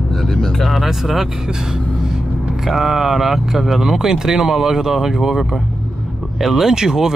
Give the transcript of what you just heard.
É ali mesmo. Caralho, será que... Caraca, velho. Nunca entrei numa loja da Land Rover, pá. É Land Rover.